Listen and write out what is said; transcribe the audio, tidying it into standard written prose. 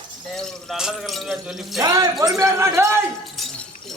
டேய், உனக்கு நல்லது கலந்தா சொல்லிவிட்டேன். டேய், பொறுமையா இருடா, டேய்.